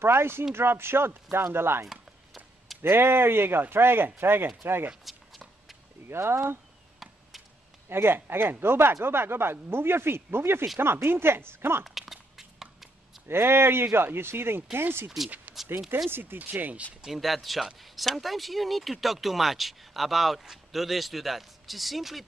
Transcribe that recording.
Surprising drop shot down the line. There you go. Try again, try again, try again. There you go. Again, again. Go back, go back, go back. Move your feet, move your feet. Come on, be intense. Come on. There you go. You see the intensity. The intensity changed in that shot. Sometimes you need to talk too much about do this, do that. Just simply